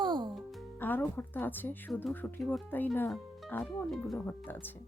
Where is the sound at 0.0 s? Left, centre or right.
Centre.